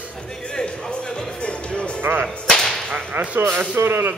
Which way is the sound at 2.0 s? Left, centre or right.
Right.